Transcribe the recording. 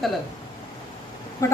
Colour.